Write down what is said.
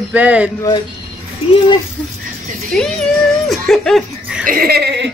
Bed, but see you. See you.